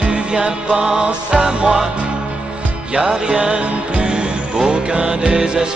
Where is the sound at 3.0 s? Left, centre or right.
Centre.